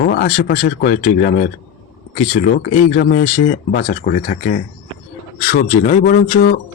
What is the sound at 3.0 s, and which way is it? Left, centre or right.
Speech, left.